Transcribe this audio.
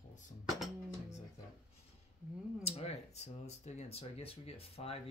Wholesome things like that. All right, so let's dig in. So I guess we get 5.